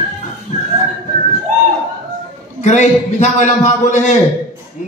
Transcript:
Kre, mithang oi lam pha ko le he.